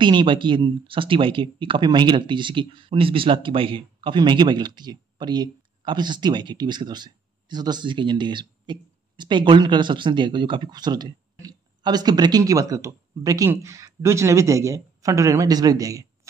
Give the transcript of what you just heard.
नहीं बाइक ये सस्ती बाइक है, ये काफ़ी महंगी लगती है, जैसे कि 19-20 लाख की बाइक है, काफ़ी महंगी बाइक लगती है, पर ये काफ़ी सस्ती बाइक है TVS की तरफ से। 310 सीसी का इंजन दिया गया इस पर एक गोल्डन कलर का सस्पेंशन दिया गया जो काफ़ी खूबसूरत है। अब इसके ब्रेकिंग की बात करें तो breaking dual channel भी दिया गया है, फ्रंट और रियर में डिस्क ब्रेक दिया गया है।